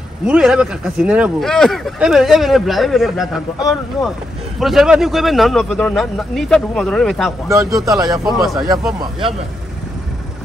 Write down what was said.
Muru yɛrɛ bɛ ka kasi nɛnɛ bolo. E bɛ ne bila tantɔ. Amadu, non. Prochainement n'i ko i bɛ na n nɔfɛ dɔrɔn, n'i tɛ dugu ma dɔrɔn ne bɛ taa quoi. Non, jo t'a la, yafa n ma sa, yafa n ma, i y'a mɛn.